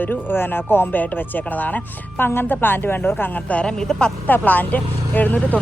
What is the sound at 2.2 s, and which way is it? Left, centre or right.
Speech, left.